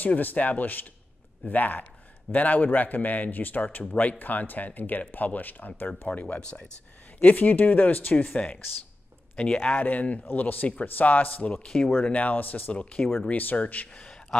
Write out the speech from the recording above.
You have established that, then I would recommend you start to write content and get it published on third-party websites. If you do those two things and you add in a little secret sauce, a little keyword analysis, a little keyword research,